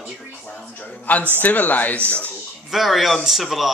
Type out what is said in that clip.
Uncivilized. Very uncivilized.